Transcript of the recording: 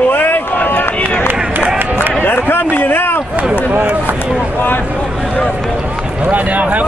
Away. Gotta come to you now. All right now, have